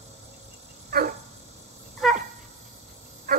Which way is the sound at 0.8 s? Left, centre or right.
Right.